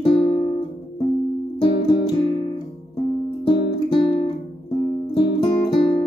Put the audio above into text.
(no speech)